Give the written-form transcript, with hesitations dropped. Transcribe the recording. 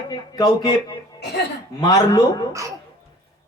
কাউকে মারলো।